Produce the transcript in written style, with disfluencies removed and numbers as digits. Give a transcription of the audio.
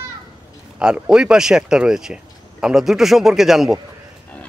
আর ওই পাশে একটা রয়েছে। আমরা দুটো সম্পর্কে জানবো।